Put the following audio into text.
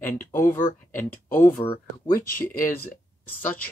and over and over, which is such